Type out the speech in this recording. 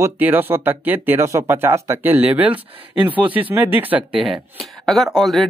वो 1300 तक के, 1350 तक के लेवल्स इन्फोसिस में दिख सकते हैं। अगर ऑलरेडी।